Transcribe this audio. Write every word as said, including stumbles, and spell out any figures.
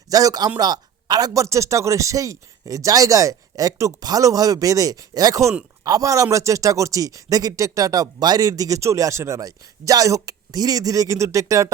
যাই হোক, আমরা আরেকবার চেষ্টা করে সেই জায়গায় একটু ভালোভাবে বেঁধে এখন আবার আমরা চেষ্টা করছি, দেখি ট্র্যাক্টরটা বাইরের দিকে চলে আসে না নাই। যাই হোক, ধীরে ধীরে কিন্তু ট্র্যাক্টরটা।